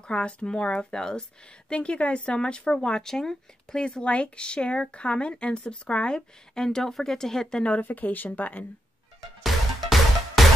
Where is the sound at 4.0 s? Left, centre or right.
Left; by 7.6 s centre.